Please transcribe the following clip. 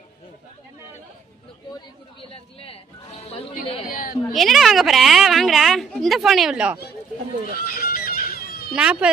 என்னடா வாங்க போற? வாங்கடா. இந்த போன் எவ்வளோ? 40.